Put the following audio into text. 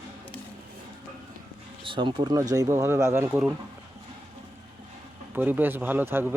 সম্পূর্ণ জৈবভাবে বাগান করুন, পরিবেশ ভালো থাকবে।